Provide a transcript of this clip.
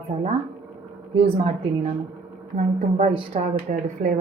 Masala use ಮಾಡ್ತೀನಿ ನಾನು. ನಂಗೆ ತುಂಬ ಇಷ್ಟ ಆಗುತ್ತೆ ಅದು ಫ್ಲೇವರ್.